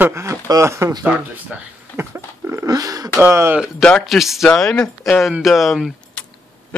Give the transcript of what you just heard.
Dr. Stein. Dr. Stein and.